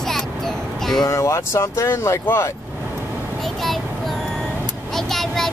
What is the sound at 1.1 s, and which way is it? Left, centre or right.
Speech, left.